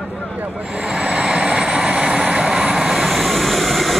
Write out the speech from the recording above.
(no speech)